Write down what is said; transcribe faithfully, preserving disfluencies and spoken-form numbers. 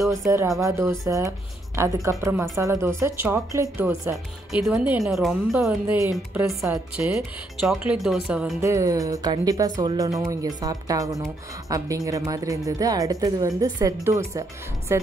தோசை, ரவா தோசை, அதுக்கப்புறம் மசாலா தோசை, சாக்லேட் தோசை. இது வந்து என்னை ரொம்ப வந்து இம்ப்ரெஸ் ஆச்சு. சாக்லேட் தோசை வந்து கண்டிப்பாக சொல்லணும், இங்கே சாப்பிட்டாகணும் அப்படிங்கிற மாதிரி இருந்தது. அடுத்தது வந்து செட் தோசை. செட்.